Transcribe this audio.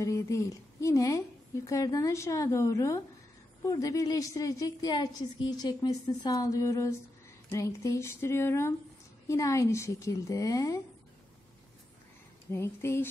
Değil. Yine yukarıdan aşağı doğru burada birleştirecek diğer çizgiyi çekmesini sağlıyoruz. Renk değiştiriyorum. Yine aynı şekilde renk değiştiriyorum.